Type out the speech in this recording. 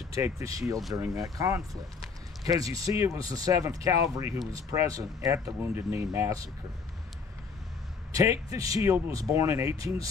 Take the Shield during that conflict. Because you see, it was the 7th Cavalry who was present at the Wounded Knee Massacre. Take the Shield was born in 18.